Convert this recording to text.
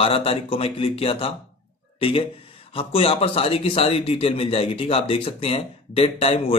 12 तारीख को मैं क्लिक किया था, ठीक है। आपको यहाँ पर सारी की सारी डिटेल मिल जाएगी, ठीक है। आप देख सकते हैं डेट टाइम।